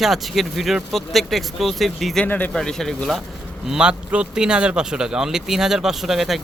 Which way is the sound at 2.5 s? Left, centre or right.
Centre.